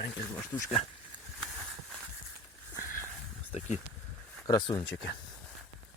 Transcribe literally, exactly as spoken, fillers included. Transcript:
Два штучки. Ось такі красунчики.